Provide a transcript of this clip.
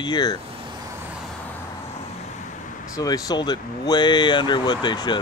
Year. So they sold it way under what they should.